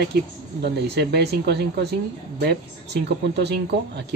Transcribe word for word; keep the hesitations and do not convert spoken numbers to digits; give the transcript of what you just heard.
Aquí donde dice B cinco cinco cinco, B cinco punto cinco, aquí.